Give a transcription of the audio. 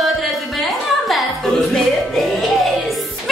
Otra semana más con ustedes.